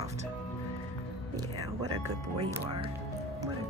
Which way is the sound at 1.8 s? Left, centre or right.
Right.